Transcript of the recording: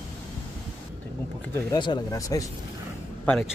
Tengo un poquito de grasa, la grasa es para echar.